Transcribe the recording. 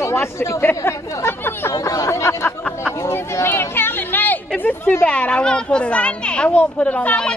Watched it yet. If it's too bad, I won't put it on. I won't put it online.